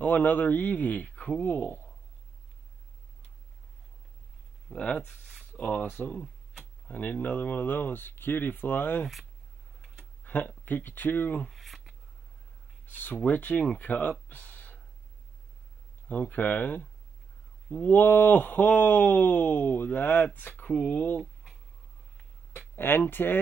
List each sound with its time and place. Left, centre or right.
0.0 s speech: left
4.7 s speech: centre
5.9 s speech: left
10.2 s speech: left
11.4 s speech: centre
12.8 s speech: left
14.3 s a sound: left
16.1 s speech: left
20.7 s speech: left
22.8 s speech: left